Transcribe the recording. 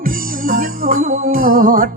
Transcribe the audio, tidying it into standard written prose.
ยอด